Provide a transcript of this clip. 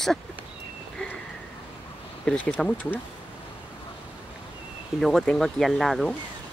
Pero es que está muy chula. Y luego tengo aquí al lado.